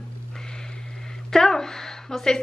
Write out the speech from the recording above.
Então, vocês